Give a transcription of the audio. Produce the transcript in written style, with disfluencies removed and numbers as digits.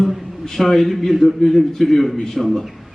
Şairin bir dörtlüğüyle bitiriyorum inşallah.